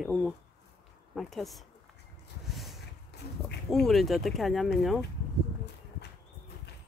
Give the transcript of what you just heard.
우물 막혔어. 우물을 이제 어떻게 하냐면요.